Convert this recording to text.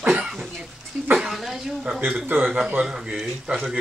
Tapi betul siapa nak pergi, tak.